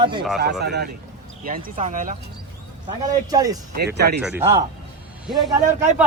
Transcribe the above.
सहा सहा दात. यांची सांगायला? सांगायला 140. 140. हा, गिऱ्हाईक आल्यावर काय?